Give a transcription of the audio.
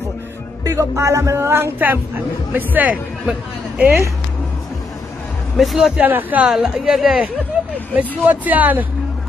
Big up all of my long time. Me say, eh? Miss Lotian a call. You there? Miss Lotian.